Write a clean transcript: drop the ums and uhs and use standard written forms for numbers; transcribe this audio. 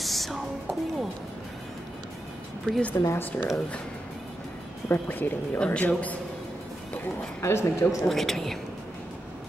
So cool. Bree is the master of replicating the art. Of jokes. I just make jokes. Look at me.